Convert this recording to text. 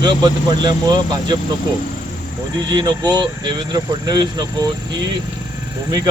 सगळं बंद पडल्यामुळं भाजप नको, मोदीजी नको, देवेंद्र फडणवीस नको, ही भूमिका.